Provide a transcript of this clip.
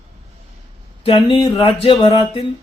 त्यांनी राज्यभरातील.